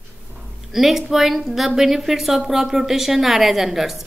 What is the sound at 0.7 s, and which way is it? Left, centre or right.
A woman's voice, centre.